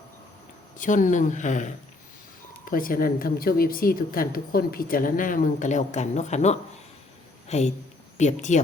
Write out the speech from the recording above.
ชน 15 เพราะฉะนั้นท่านผู้ชม FC ทุกท่านทุกคนพิจารณาเบิ่งก็แล้วกันเนาะค่ะเนาะ ให้เปรียบเทียบ